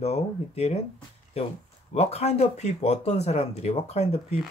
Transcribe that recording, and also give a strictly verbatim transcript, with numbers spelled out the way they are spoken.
No, he didn't. Then what kind of people? 어떤 사람들이? What kind of people?